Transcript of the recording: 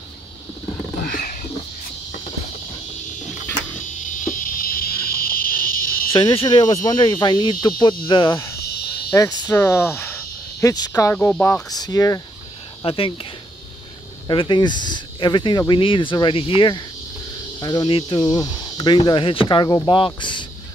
So initially I was wondering if I need to put the extra hitch cargo box here. I think everything that we need is already here. I don't need to bring the hitch cargo box.